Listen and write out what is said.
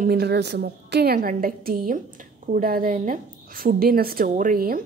മിനറൽസും ഒക്കെ ഞാൻ കണ്ടക്ട് ചെയ്യും. കൂടാതെ തന്നെ ഫുഡിനെ സ്റ്റോർ ചെയ്യും.